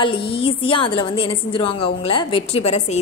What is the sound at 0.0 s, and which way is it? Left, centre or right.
A woman's voice, left.